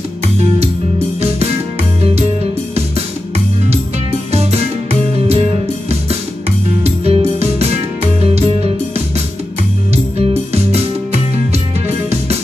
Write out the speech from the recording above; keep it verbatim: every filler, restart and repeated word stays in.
(no speech)